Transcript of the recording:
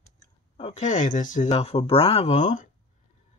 Okay, this is Alpha Bravo.